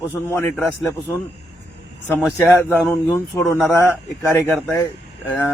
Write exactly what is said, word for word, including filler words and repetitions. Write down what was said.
पासून मॉनिटर असल्यापासून समस्या जाणून घेऊन सोडवणारा एक कार्यकर्ता आहे. अं,